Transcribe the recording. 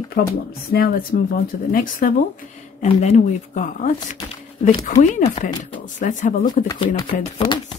Problems. Now let's move on to the next level. And then we've got the Queen of Pentacles. Let's have a look at the Queen of Pentacles.